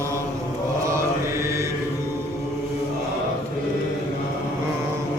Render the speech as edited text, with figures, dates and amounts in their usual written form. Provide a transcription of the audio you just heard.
Waheguru.